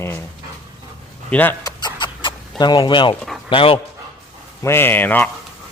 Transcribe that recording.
พี่นะ นั่งลงแมวนั่งลง แม่เนาะ